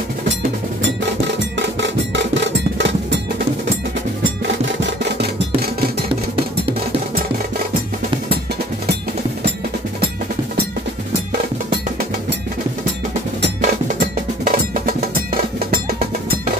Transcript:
(no speech)